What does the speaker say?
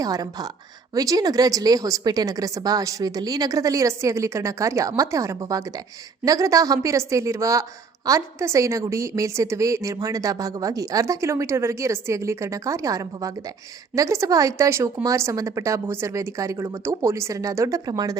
ಆರಂಭ. ವಿಜಯನಗರ ಜಿಲ್ಲೆ ಹೊಸಪೇಟೆ ನಗರಸಭಾ ಆಶ್ರಯದಲ್ಲಿ ನಗರದಲ್ಲಿ ರಸ್ತೆ ಅಗಲೀಕರಣ ಕಾರ್ಯ ಮತ್ತೆ ಆರಂಭವಾಗಿದೆ. ನಗರದ ಹಂಪಿ ರಸ್ತೆಯಲ್ಲಿರುವ ಅನಂತಶಯನಗುಡಿ ಮೇಲ್ಸೇತುವೆ ನಿರ್ಮಾಣದ ಭಾಗವಾಗಿ ಅರ್ಧ ಕಿಲೋಮೀಟರ್ವರೆಗೆ ರಸ್ತೆ ಅಗಲೀಕರಣ ಕಾರ್ಯ ಆರಂಭವಾಗಿದೆ. ನಗರಸಭಾ ಆಯುಕ್ತ ಶಿವಕುಮಾರ್, ಸಂಬಂಧಪಟ್ಟ ಭೂಸರ್ವೆ ಅಧಿಕಾರಿಗಳು ಮತ್ತು ಪೊಲೀಸರನ್ನ ದೊಡ್ಡ ಪ್ರಮಾಣದಲ್ಲಿ.